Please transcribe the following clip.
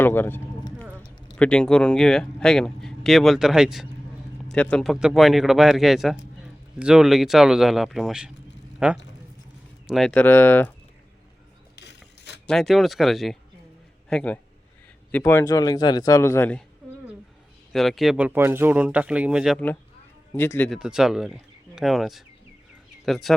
चालू करायचं. फिटिंग करून घेऊया, आहे का नाही? केबल तर आहेच, त्यातून फक्त पॉईंट इकडं बाहेर घ्यायचा, जोडलं की चालू झालं आपलं मशीन. हां, नाहीतर नाही, तेवढंच करायची, आहे की नाही? ती पॉईंट जोडलं की झाले, चालू झाली. त्याला केबल पॉईंट जोडून टाकलं की म्हणजे आपलं जिथले तिथं चालू झाले. काय म्हणायचं तर चला.